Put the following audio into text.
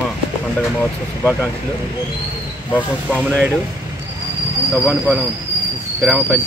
పండుగ మహోత్సవ శుభాకాంక్షలు. బొక్కం స్వామినాయుడు, సవ్వానిపాలెం గ్రామ పంచాయతీ.